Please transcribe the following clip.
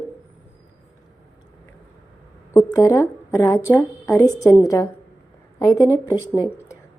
ಉತ್ತರ: ರಾಜ ಹರಿಶ್ಚಂದ್ರ. ಐದನೇ ಪ್ರಶ್ನೆ.